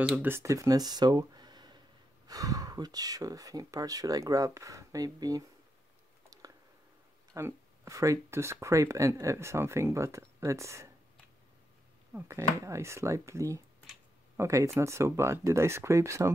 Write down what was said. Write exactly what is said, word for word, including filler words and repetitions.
Because of the stiffness. So which part should I grab? Maybe I'm afraid to scrape and uh, something, but let's, okay, I slightly, okay, it's not so bad. Did I scrape something?